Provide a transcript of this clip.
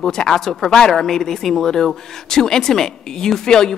to ask to a provider, or maybe they seem a little too intimate. You feel you